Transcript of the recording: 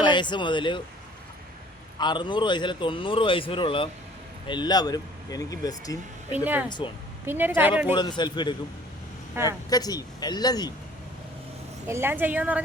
വയസ്സ് മുതൽ 600 വയസ്സിൽ 90 വയസ്സ് വരെയുള്ള എല്ലാവരും എനിക്ക് ബെസ്റ്റിയും ഫ്രണ്ട്സുമാണ്. പിന്നെ ഒരു കാര്യമുണ്ട്. കൂടെ ഒന്ന് സെൽഫി എടുക്കും, ഒക്കെ ചെയ്യും, എല്ലാം ചെയ്യും. എല്ലാം ചെയ്യുമെന്ന് പറഞ്ഞാൽ.